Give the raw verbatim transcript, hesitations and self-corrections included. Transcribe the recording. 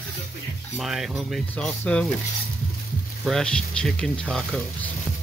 My homemade salsa with fresh chicken tacos.